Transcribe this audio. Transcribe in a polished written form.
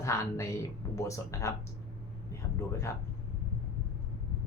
ทานในอุโบสถนะครับ นี่ครับดูไปครับ